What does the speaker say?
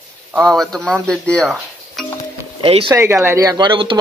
Ó, vai tomar um DD, ó. É isso aí, galera. E agora eu vou tomar.